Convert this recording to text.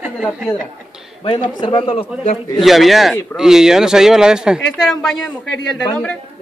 De la piedra. Vayan observando los... Y había, ¿y dónde se iba la de esta? Este era un baño de mujer y el del hombre.